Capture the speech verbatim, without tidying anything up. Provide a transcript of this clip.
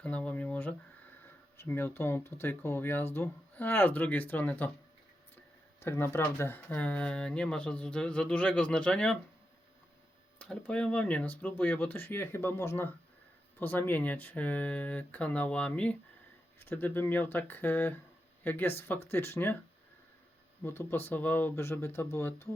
Kanałami może, żebym miał tą tutaj koło wjazdu, a z drugiej strony to tak naprawdę e, nie ma za, za dużego znaczenia, ale powiem wam nie, no spróbuję, bo to się je chyba można pozamieniać e, kanałami i wtedy bym miał tak e, jak jest faktycznie, bo tu pasowałoby, żeby to była tu.